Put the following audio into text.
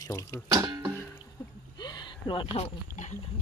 Xyoo. Hluas dhau.